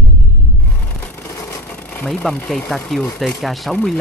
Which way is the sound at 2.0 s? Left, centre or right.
Centre.